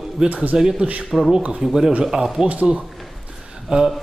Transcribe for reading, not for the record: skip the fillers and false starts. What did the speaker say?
Ветхозаветных пророков, не говоря уже о апостолах,